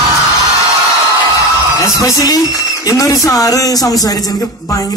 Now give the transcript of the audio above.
Especially ഇന്നൊരു sir സംസാരിച്ച് എനിക്ക് ഭയങ്കര.